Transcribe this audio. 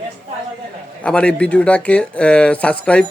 আমার এই ভিডিওটাকে সাবস্ক্রাইব।